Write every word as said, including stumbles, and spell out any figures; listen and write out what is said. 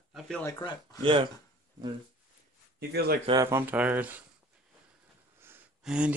I feel like crap. Yeah. He feels like crap. I'm tired. And.